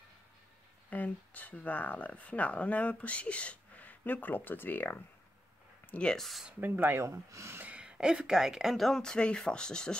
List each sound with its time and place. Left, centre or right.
0.8 s speech: left
5.8 s a sound: left
6.1 s speech: centre
6.6 s speech: right
7.0 s speech: right
7.6 s a woman's voice: right
8.7 s speech: centre
9.0 s speech: centre